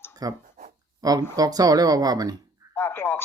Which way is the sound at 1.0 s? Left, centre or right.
Right.